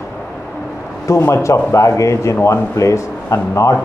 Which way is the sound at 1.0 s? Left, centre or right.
Left.